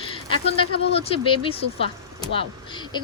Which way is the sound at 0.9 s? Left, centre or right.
Centre.